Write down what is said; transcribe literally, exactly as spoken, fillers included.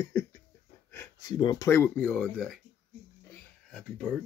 She wanna play with me all day. Happy birthday.